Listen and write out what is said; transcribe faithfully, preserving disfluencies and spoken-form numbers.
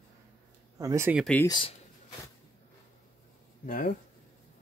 I'm missing a piece. No?